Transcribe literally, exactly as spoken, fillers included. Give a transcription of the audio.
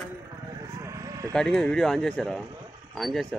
Recording video on చేశారా? On చేశారా?